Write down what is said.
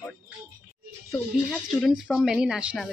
So we have students from many nationalities.